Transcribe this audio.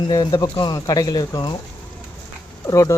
இந்த பக்கம் கடைகள் இருக்கும். ரோட்டு.